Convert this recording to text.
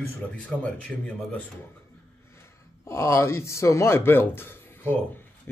ინგლისურად ის კამარი ჩემია მაგას რო აქვს. It's my belt. ხო.